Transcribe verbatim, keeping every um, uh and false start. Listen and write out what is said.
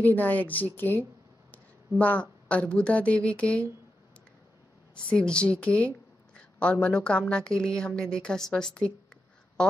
विनायक जी के, माँ अर्बुदा देवी के, शिव जी के, और मनोकामना के लिए हमने देखा स्वस्तिक। और।